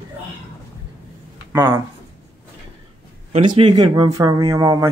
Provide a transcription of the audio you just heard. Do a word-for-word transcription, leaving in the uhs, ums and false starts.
Mom, would this be a good room for me and all my